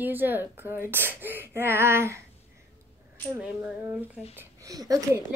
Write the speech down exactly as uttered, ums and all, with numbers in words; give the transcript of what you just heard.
Use a card. Ah, I made my own card. Okay.